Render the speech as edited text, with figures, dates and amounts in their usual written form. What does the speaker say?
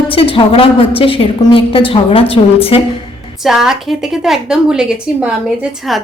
হচ্ছে, ঝগড়া হচ্ছে, সেরকমই একটা ঝগড়া চলছে। চা খেতে খেতে একদম ভুলে গেছি মা মেয়ে যে ছাদ।